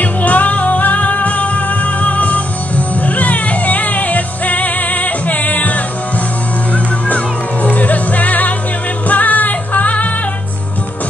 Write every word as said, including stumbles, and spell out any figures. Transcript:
Won't listen to the sound here in my heart.